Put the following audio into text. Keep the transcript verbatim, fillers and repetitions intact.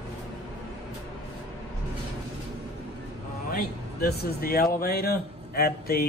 All right, this is the elevator at the